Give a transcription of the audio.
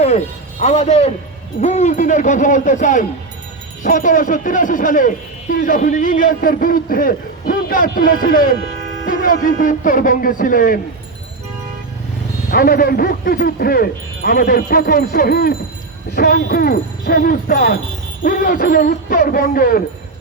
আমাদের মূল দিনের কথা বলতে চাই। 1783 সালে তিনি যখন ইংরেজদের বিরুদ্ধে হুঙ্কার তুলেছিলেন, তিনিও কিন্তু উত্তরবঙ্গে ছিলেন। আমাদের মুক্তিযুদ্ধে আমাদের প্রথম শহীদ শঙ্কু সমুজদার, উনিও ছিলেন উত্তরবঙ্গের।